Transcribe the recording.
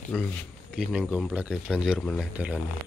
Iki ning komplek banjir meneh dalane.